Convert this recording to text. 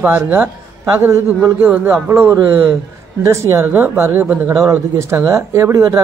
பாருங்கள், பார்க்குறதுக்கு உங்களுக்கே வந்து அவ்வளோ ஒரு இன்ட்ரெஸ்டிங்காக இருக்கும். பாருங்கள், இப்போ இந்த கடவுளால் தூக்கி வச்சிட்டாங்க. எப்படி வெட்டுறாங்க.